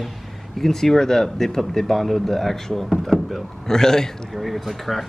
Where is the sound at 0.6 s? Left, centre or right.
Centre.